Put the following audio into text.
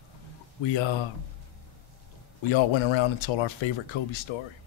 We all went around and told our favorite Kobe story.